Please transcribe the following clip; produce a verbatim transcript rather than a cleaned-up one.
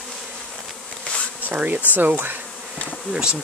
Sorry, it's so... There's some